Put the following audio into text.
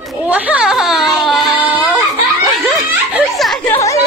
Wow! Sana all.